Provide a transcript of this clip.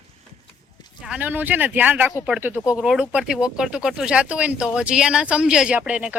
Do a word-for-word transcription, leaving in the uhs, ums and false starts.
જાનોનું છે ને ધ્યાન રાખવું પડતું હતું. કોઈક રોડ ઉપરથી વોક કરતું કરતું જતું હોય ને તો જીયાના સમજે જ આપણે એને.